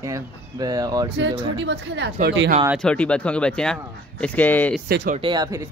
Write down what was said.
हैं और छोटी बतखें, छोटी, हाँ छोटी बतखों के बच्चे ना, इसके इससे छोटे या फिर।